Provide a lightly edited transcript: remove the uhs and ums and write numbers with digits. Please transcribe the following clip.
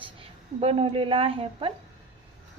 बनवलेला आहे आपण.